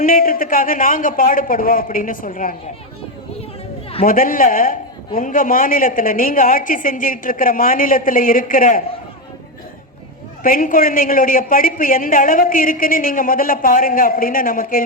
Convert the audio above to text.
முன்னேற்றத்துக்காக நாங்க பாடுபடுவோம் அப்படின்னு சொல்றாங்க. முதல்ல உங்க மாநிலத்துல, நீங்க ஆட்சி செஞ்சுக்கிட்டு இருக்கிற மாநிலத்துல இருக்கிற பெண் குழந்தைங்களுடைய படிப்பு எந்த அளவுக்கு இருக்குன்னு நீங்க முதல்ல பாருங்க அப்படின்னு நம்ம கேள்வி.